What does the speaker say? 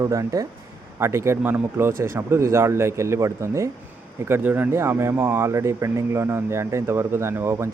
అంటే ఆ టికెట్ మనము క్లోజ్ చేసినప్పుడు రిజాల్వ్లోకి వెళ్ళి పడుతుంది. ఇక్కడ చూడండి, ఆమె ఏమో ఆల్రెడీ పెండింగ్లోనే ఉంది, అంటే ఇంతవరకు దాన్ని ఓపెన్.